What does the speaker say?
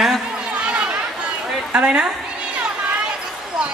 อะไรนะ